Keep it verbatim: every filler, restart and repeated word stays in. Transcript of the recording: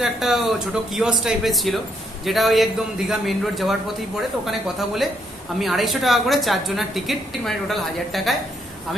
একটা ছোট কিয়স টাইপের ছিল, যেটা ওই একদম দীঘা মেন রোড যাওয়ার পথেই পড়ে। তো ওখানে কথা বলে আমি আড়াইশো টাকা করে চারজনের টিকিট, মানে টোটাল হাজার টাকায় আমি।